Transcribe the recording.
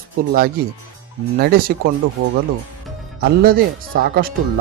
ಆಗಿ ನಡೆಸಿಕೊಂಡು ಹೋಗಲು ಅಲ್ಲದೆ ಸಾಕಷ್ಟು.